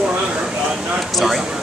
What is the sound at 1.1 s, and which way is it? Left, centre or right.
Speech, centre.